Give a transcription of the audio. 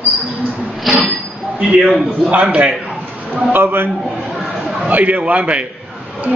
1.5安培，1.5安培。